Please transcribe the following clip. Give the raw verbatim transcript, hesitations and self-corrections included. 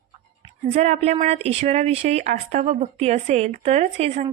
जर आपल्या मनात ईश्वराविषयी आस्था व भक्ती असेल तरच हे.